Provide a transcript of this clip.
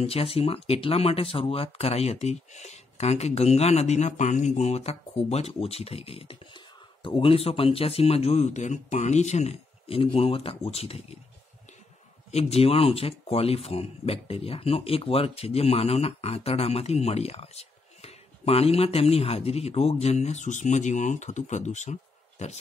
85માં એટલા માટે શરૂઆત કરાઈ હતી કારણ કે ગંગા નદીના પાણીની ગુણવત્તા ખૂબ જ ઓછી થઈ ગઈ હતી. તો 1985માં જોયું તો એનું પાણી છે ને એની ગુણવત્તા ઓછી થઈ ગઈ. એક જીવાણુ છે કોલિફોર્મ બેક્ટેરિયાનો એક વર્ગ છે જે માનવના આંતરડામાંથી મળી આવે છે. પાણીમાં તેમની હાજરી રોગજન્ય સૂક્ષ્મ જીવાણુ થતું પ્રદૂષણ દર્શાવે.